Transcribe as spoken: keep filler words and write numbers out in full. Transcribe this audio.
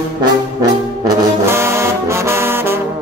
(no speech)